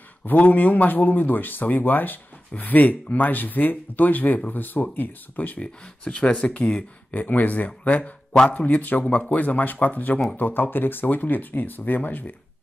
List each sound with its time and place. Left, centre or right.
0.2 s speech: left
5.6 s speech: left
9.0 s speech: centre
9.3 s speech: left